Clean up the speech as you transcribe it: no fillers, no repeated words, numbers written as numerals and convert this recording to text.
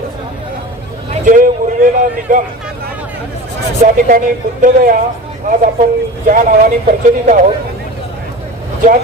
जे उरुवेला निगम त्या ठिकाणी बुद्धगया आज आपण ज्या नावाने प्रचलित आहोत, ज्या.